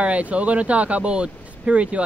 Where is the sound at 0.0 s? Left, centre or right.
Right.